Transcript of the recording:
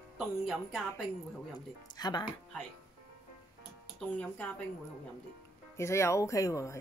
凍飲加冰會好飲啲。係嘛？係，凍飲加冰會好飲啲。其實又 OK 喎。